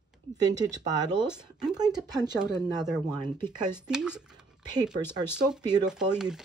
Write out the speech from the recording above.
vintage bottles. I'm going to punch out another one because these papers are so beautiful. You